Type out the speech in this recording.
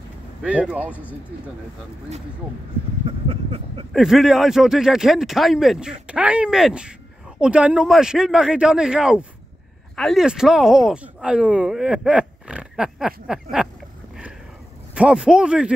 Wehe, du haust es ins Internet, dann bring ich dich um. Ich will dir eins sagen, dich erkennt kein Mensch. Kein Mensch. Und dein Nummerschild mache ich da nicht rauf. Alles klar, Horst. Also, fahr vorsichtig.